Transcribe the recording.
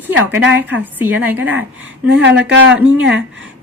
เขียวก็ได้ค่ะ สีอะไรก็ได้นะคะ แล้วก็นี่ไง